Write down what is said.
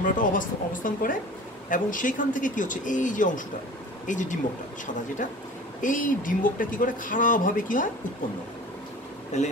চামড়াটা অবস্থান করে এবং সেইখান থেকে কি হচ্ছে, এই যে অংশটা, এই যে ডিম্বকটা সাদা যেটা, এই ডিম্বকটা কি করে খাড়াভাবে কি হয়, উৎপন্ন হয়। তাহলে।